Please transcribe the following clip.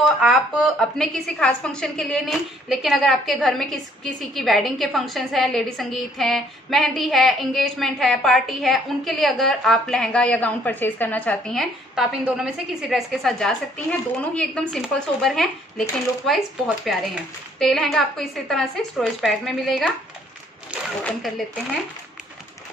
आप अपने किसी खास फंक्शन के लिए नहीं, लेकिन अगर आपके घर में किसी की वेडिंग के फंक्शंस हैं, लेडी संगीत हैं, मेहंदी है, एंगेजमेंट है, पार्टी है, उनके लिए अगर आप लहंगा या गाउन परचेज करना चाहती हैं तो आप इन दोनों में से किसी ड्रेस के साथ जा सकती हैं। दोनों ही एकदम सिंपल सोबर हैं, लेकिन लुक वाइज बहुत प्यारे हैं। तो ये लहंगा आपको इसी तरह से स्टोरेज बैग में मिलेगा। ओपन कर लेते हैं।